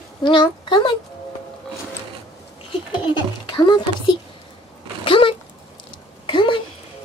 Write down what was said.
No, come on. Come on, Pupsy. Come on. Come on.